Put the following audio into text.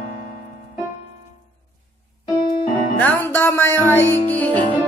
Dá um dó maior aí, Gui.